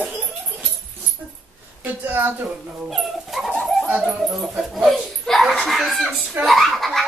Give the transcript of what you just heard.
But I don't know. I don't know if it what she does in Scratchy.